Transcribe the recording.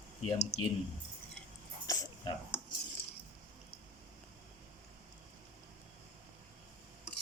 เตรียมกิน ครับ